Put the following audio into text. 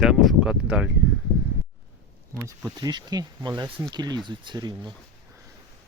Йдемо шукати далі. Ось потрішки малесенькі лізуть все рівно.